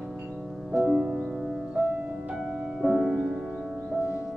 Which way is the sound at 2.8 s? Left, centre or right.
Centre.